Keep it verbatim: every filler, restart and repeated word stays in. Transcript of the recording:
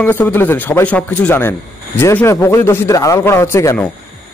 সঙ্গে ছবি তুলেছেন, সবাই সবকিছু জানেন। জেনে শুনে প্রকৃত দোষীদের আড়াল করা হচ্ছে কেন?